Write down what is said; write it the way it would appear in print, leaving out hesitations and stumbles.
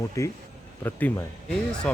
मोठी प्रतिमा आहे. हे.